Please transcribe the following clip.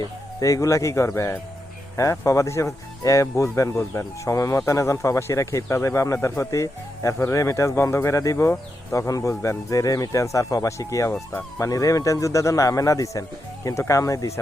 তো এইগুলা কি করবেন? হ্যাঁ, প্রবাসী বুঝবেন বুঝবেন সময় মতন যখন প্রবাসীরা খেপা যাবে আপনাদের প্রতি, এরপর রেমিটেন্স বন্ধ করে দিব, তখন বুঝবেন যে রেমিটেন্স আর প্রবাসী কি অবস্থা। মানে রেমিটেন্স যোদ্ধাদের নামে না দিছেন, কিন্তু কামে দিছেন।